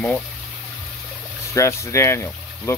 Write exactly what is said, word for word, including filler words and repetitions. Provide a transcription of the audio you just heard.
Stress to Daniel. Look.